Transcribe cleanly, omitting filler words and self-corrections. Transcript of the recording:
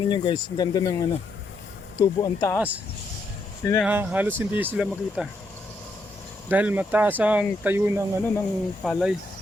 Ninyo guys, ang ganda ng ano, tubo, ang taas. Halos hindi sila makita. Dahil mataas ang tayo ng ano ng palay.